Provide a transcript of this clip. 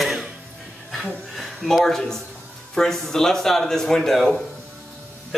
Margins. For instance, the left side of this window.